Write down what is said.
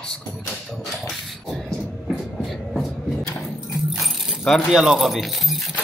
इसको भी करता हूँ ऑफ। कर दिया लॉक अभी।